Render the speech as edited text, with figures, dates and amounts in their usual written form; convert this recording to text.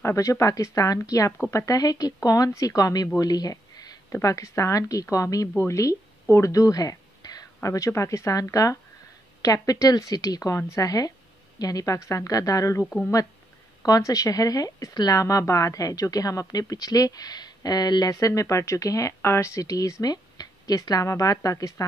और बच्चों, पाकिस्तान की आपको पता है कि कौन सी कौमी बोली है? तो पाकिस्तान की कौमी बोली उर्दू है। और बच्चों, पाकिस्तान का कैपिटल सिटी कौन सा है, यानी पाकिस्तान का दारुल हुकूमत कौन सा शहर है? इस्लामाबाद है, जो कि हम अपने पिछले लेसन में पढ़ चुके हैं our cities में कि इस्लामाबाद पाकिस्तान।